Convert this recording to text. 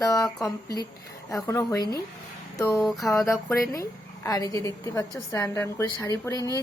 দাওয়া কমপ্লিট এখনো হয়নি, তো খাওয়া দাওয়া করে নেই। আর এই যে দেখতে পাচ্ছ স্নান টান করে শাড়ি পরে নিয়ে।